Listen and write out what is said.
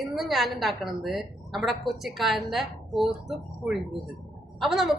ഇന്ന് ഞാൻ ഉണ്ടാക്കണത് നമ്മുടെ കൊച്ചിക്കാരന്റെ പോത്ത് പുഴുങ്ങിയത്. അപ്പോൾ നമുക്ക്